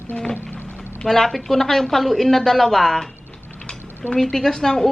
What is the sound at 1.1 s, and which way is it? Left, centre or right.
A woman's voice, centre.